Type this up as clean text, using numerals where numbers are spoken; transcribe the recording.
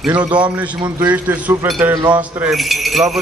Vino, Doamne, și mântuiește sufletele noastre. Slavă.